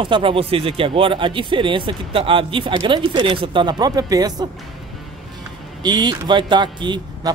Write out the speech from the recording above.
Mostrar para vocês aqui agora a diferença que tá, a grande diferença tá na própria peça e vai estar aqui na